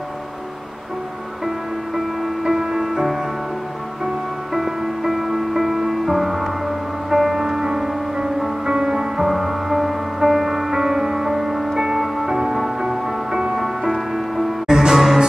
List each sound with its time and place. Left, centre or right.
2.6 s music: centre
4.6 s music: centre
14.7 s music: centre